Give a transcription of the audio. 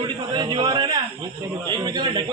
स्वतःच्या जीवावर आहे ना, एकमेकाला.